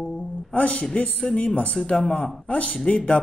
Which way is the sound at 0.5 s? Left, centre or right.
Left.